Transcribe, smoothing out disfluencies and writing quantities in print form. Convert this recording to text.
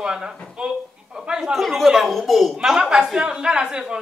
Wana. Okomi lokola barobo. Mama pasteur, nga naza.